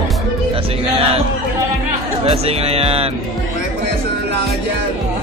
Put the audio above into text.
Lasing na yan. Lasing na yan. Pare-parehas na lakad yan.